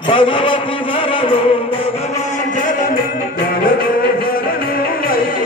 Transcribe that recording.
భగవతి శరణు భగవాన్ శరణు శరణు శరణు.